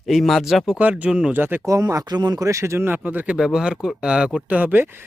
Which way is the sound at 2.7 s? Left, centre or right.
Right.